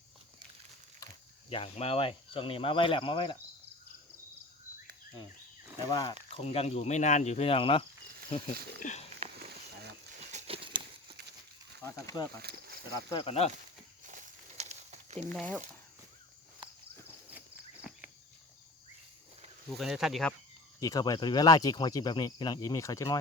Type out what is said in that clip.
อย่างมาไวช่วงนี้มาไวแล้วมาไวแล้ว แต่ว่าคงยังอยู่ไม่นานอยู่พี่น้องเนาะ ไปครับ ขอสักถ้วยก่อนไปรับถ้วยก่อนเนอะ เต็มแล้ว ดูกันได้ชัดดีครับจิกเข้าไปตอนเวลาจิกหัวจิกแบบนี้พี่น้องอีกมีเขาจะน้อย